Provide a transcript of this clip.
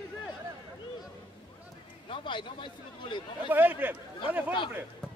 Não vai, não vai em cima do goleiro. Leva ele, Breno. Vai levando, Breno.